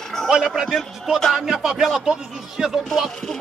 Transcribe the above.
Olha pra dentro de toda a minha favela, todos os dias eu tô acostumado.